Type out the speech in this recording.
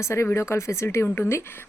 సరే video call facility ఉంటుంది.